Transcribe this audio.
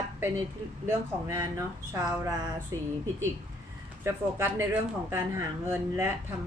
ไปในเรื่องของงานเนาะชาวราศีพิจิก จะโฟกัสในเรื่องของการหาเงินและทำ